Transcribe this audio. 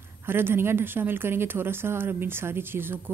हरा धनिया शामिल करेंगे थोड़ा सा और अब इन सारी चीज़ों को।